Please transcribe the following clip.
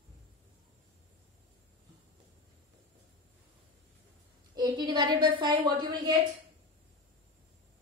80 divided by 5, what you will get?